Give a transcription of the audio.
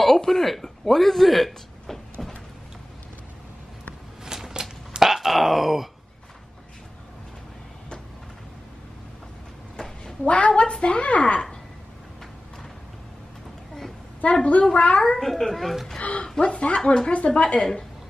Open it. What is it? Uh-oh. Wow, what's that? Is that a blue rar? What's that one? Press the button.